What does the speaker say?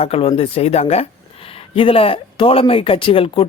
தாக்கல் வந்து செய்தாங்க. இதில் தோழமை கட்சிகள்.